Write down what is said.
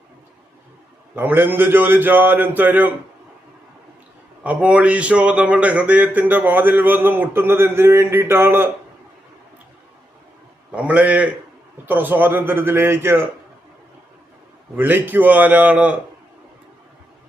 നമ്മളെന്ത് ചോദിച്ചാലും തരും. അപ്പോൾ ഈശോ നമ്മളുടെ ഹൃദയത്തിന്റെ വാതിൽ വന്ന് മുട്ടുന്നത് എന്തിനു വേണ്ടിയിട്ടാണ്? നമ്മളെ പുത്രസ്വാതന്ത്ര്യത്തിലേക്ക് വിളിക്കുവാനാണ്.